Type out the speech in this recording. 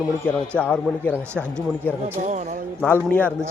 மணிக்கு இறங்குச்சு, 6 மணிக்கு இறங்குச்சு, 5 மணிக்கு இறங்குச்சு, 4 மணியாக இருந்துச்சு.